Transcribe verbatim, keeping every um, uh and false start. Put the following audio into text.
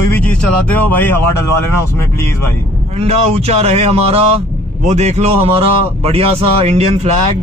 कोई भी चीज चलाते हो भाई, हवा डलवा लेना उसमें प्लीज भाई। झंडा ऊंचा रहे हमारा, वो देख लो हमारा बढ़िया सा इंडियन फ्लैग।